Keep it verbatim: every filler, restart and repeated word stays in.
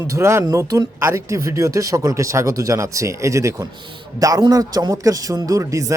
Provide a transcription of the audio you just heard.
বন্ধুরা, নতুন আরেকটি ভিডিওতে সকলকে স্বাগত জানাচ্ছি। এই যে দেখুন, দারুণ আর চমৎকার সুন্দর ডিজাইন।